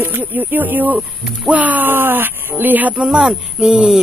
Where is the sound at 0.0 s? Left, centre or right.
Right.